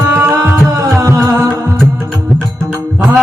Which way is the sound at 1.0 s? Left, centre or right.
Right.